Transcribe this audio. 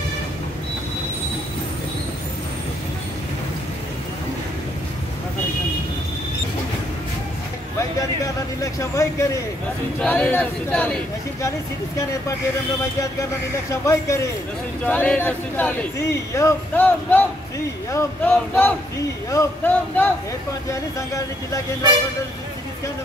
వైద్యాధికారుల నిర్లక్ష్య వైఖరి నశించాలి. సిటీ స్కాన్ ఏర్పాటు చేయడంలో వైద్యాధికారుల నిర్లక్ష్య వైఖరి. CM CM CM ఏర్పాటు చేయాలి. సంగారెడ్డి జిల్లా కేంద్ర సిటీ స్కాన్.